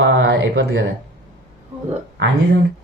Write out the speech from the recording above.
అయిపోద్ది కదా. ఆన్ చేద్దాం.